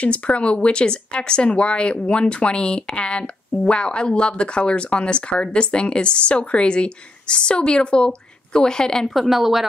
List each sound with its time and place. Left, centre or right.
0.0 s speech: left; by 9.1 s centre
9.1 s speech: centre